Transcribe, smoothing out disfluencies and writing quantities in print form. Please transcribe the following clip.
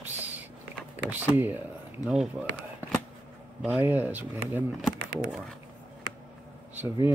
Garcia, Nova, Baez, we had him before. Sevilla.